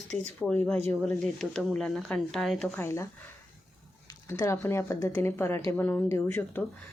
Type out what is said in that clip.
तीच पोळी भाजी वगैरे देतो तर मुलांना कंटाळा येतो खायला. तर आपण या पद्धतीने पराठे बनवून देऊ शकतो.